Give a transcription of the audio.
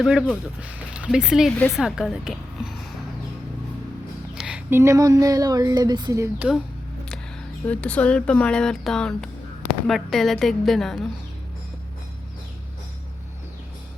ಬಿಡ್ಬೋದು, ಬಿಸಿಲಿದ್ದರೆ ಸಾಕು ಅದಕ್ಕೆ. ನಿನ್ನೆ ಮೊನ್ನೆ ಎಲ್ಲ ಒಳ್ಳೆ ಬಿಸಿಲಿತ್ತು, ಇವತ್ತು ಸ್ವಲ್ಪ ಮಳೆ ಬರ್ತಾ ಉಂಟು. ಬಟ್ಟೆ ಎಲ್ಲ ತೆಗೆದೆ ನಾನು.